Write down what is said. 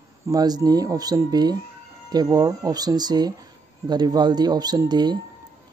Mazzini, option B Cavour, option C Garibaldi, option D.